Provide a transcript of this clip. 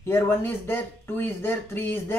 Here 1 is there, 2 is there, 3 is there.